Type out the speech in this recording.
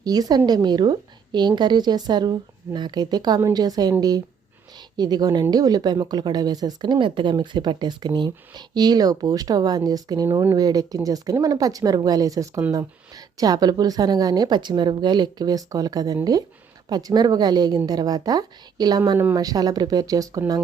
ఈ సండే మీరు ఏం కర్రీ చేశారు? నాకైతే కామెంట్ చేసేయండి. ఇదిగోనండి, ఉల్లిపాయ ముక్కలు కూడా వేసేసుకుని మెత్తగా మిక్సీ పట్టేసుకుని ఈలోపు స్టవ్ ఆన్ చేసుకుని నూనె వేడెక్కించేసుకుని మనం పచ్చిమిరపకాయలు వేసేసుకుందాం. చేపల పులుసు అనగానే పచ్చిమిరపకాయలు ఎక్కువ వేసుకోవాలి కదండి. పచ్చిమిరపకాయలు వేగిన తర్వాత ఇలా మనం మసాలా ప్రిపేర్ చేసుకున్నాం.